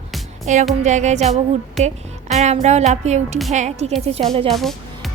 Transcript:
এরকম জায়গায় যাব ঘুরতে। আর আমরাও লাফিয়ে উঠি, হ্যাঁ ঠিক আছে চলো যাব।